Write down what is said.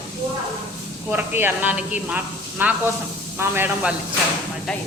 కూరకి అన్నానికి మా కోసం మా మేడం వాళ్ళు ఇచ్చారనమాట.